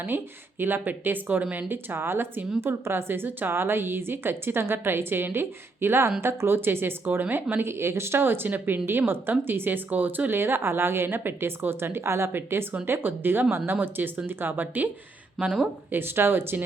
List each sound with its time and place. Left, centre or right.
0.6 s speech: right
1.7 s a woman's voice: right
7.6 s a woman's voice: right
15.9 s a woman's voice: right